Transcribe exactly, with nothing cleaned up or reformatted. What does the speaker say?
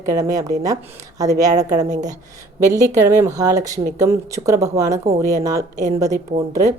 கிழமை அப்படின்னா அது வியாழக்கிழமைங்க. வெள்ளிக்கிழமை மகாலட்சுமிக்கும் சுக்கிர பகவானுக்கும் உரிய நாள் என்பதை போன்று.